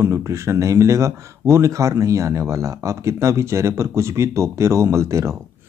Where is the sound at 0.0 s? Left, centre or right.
Right.